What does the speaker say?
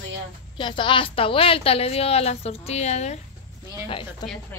Ya está, hasta vuelta le dio a las tortillas, ¿eh? Miren, las tortillas.